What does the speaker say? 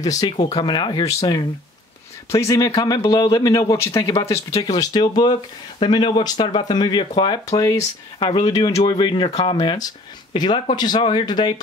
The sequel coming out here soon. Please leave me a comment below. Let me know what you think about this particular steelbook. Let me know what you thought about the movie A Quiet Place. I really do enjoy reading your comments. If you like what you saw here today,